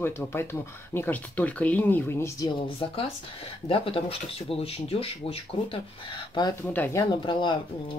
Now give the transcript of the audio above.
Этого, поэтому, мне кажется, только ленивый не сделал заказ, да, потому что все было очень дешево, очень круто. Поэтому, да, я набрала.